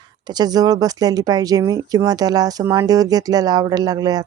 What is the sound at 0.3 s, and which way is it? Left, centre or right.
Speech, centre.